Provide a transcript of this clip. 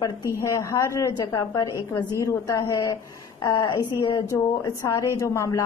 पड़ती है। हर जगह पर एक वज़ीर होता है। इसी जो सारे जो मामला।